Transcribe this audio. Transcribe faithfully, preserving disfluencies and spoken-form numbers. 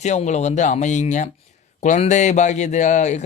உங்களை வந்து அமையுங்க. குழந்தை பாக்கியத்தை.